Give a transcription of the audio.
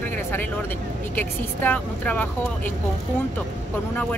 Regresar el orden y que exista un trabajo en conjunto con una buena